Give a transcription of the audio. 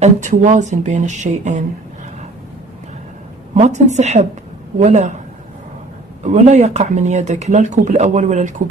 أن توازن بين الشيئين، ما تنسحب ولا يقع من يدك لا الكوب الأول ولا الكوب.